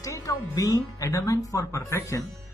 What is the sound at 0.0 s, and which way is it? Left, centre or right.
Speech, left.